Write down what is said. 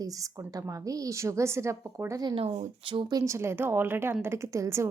తీసేసుకుంటాం అవి. ఈ sugar syrup కూడా నేను చూపించలేదు, ఆల్రెడీ అందరికీ తెలిసి.